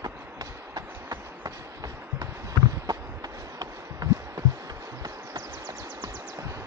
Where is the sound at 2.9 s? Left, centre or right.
Right.